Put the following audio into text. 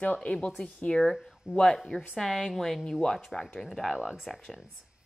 Still able to hear what you're saying when you watch back during the dialogue sections.